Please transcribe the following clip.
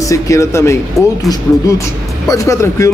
Você queira também outros produtos, pode ficar tranquilo.